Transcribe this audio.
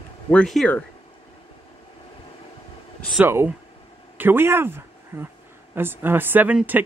We're here. So, can we have 7 tickets?